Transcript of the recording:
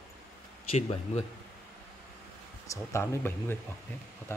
Trên 70. 68 đến 70 khoảng đấy, 68.